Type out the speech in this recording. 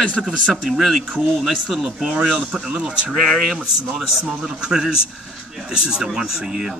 Guys looking for something really cool, nice little arboreal to put in a little terrarium with some other small little critters. This is the one for you.